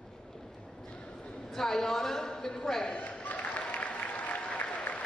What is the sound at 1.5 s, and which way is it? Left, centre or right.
A woman's voice, centre.